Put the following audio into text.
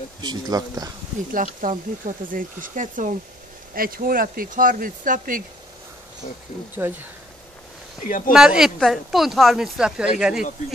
És itt laktál? Itt laktam, itt volt az én kis kecom. Egy hónapig, 30 napig. Úgyhogy Igen, pont már 30 éppen, pont 30 napja, igen, itt.